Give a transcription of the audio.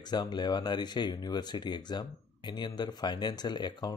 Exam લેવાનારી છે, university exam, એની અંદર financial account.